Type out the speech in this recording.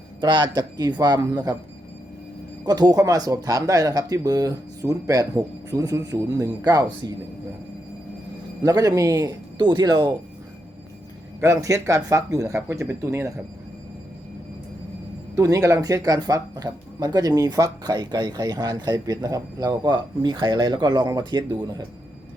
ตราจักรีฟาร์มนะครับ ก็โทรเข้ามาสอบถามได้นะครับ ที่เบอร์ 0860001941 นะครับ แล้วก็จะมีตู้ที่เรา กำลัง test การฟักอยู่นะครับ ก็จะเป็นตู้นี้นะครับ ตู้นี้กำลัง test การฟักนะครับ มันก็จะมีฟักไข่ไก่ไข่ห่านไข่เป็ดนะครับ เราก็มีไข่อะไรแล้วก็ลองมา test ดูนะครับ